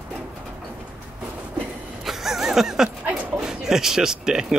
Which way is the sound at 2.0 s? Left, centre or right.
Centre.